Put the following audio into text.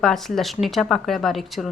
5 लसणीच्या पाकळ्या बारीक चिरून.